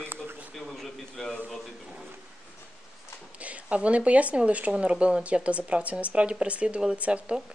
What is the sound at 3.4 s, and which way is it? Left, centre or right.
Speech, centre.